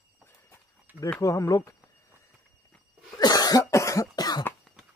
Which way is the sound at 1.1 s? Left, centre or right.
Left.